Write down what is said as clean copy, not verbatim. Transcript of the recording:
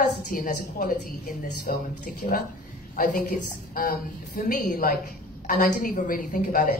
Diversity and there's equality in this film in particular. I think it's, for me, like, and I didn't even really think about it.